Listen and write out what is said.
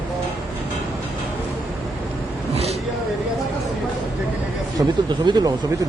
ছবি তুলতো, ছবি তুলো, ছবি তুলো।